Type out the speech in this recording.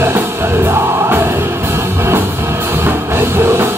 Alive. And you.